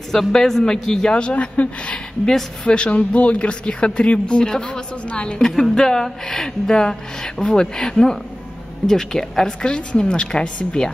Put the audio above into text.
Без макияжа, без фэшн-блогерских атрибутов. Все равно вас узнали. Да, да. Вот. Ну, девушки, а расскажите немножко о себе.